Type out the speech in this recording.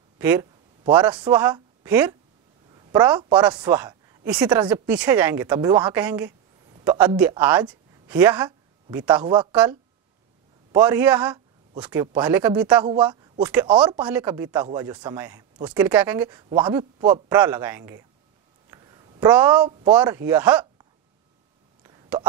फिर परस्वः, फिर प्रपरस्वः। इसी तरह से जब पीछे जाएंगे तब भी वहां कहेंगे। तो अद्य आज, ह्यः बीता हुआ कल, परह्यः उसके पहले का बीता हुआ, उसके और पहले का बीता हुआ जो समय है उसके लिए क्या कहेंगे, वहां भी प्र लगाएंगे, प्र पर यह। तो।